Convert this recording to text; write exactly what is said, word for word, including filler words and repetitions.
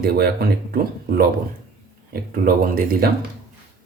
দেবো এখন একটু লবণ, একটু লবণ দিয়ে দিলাম।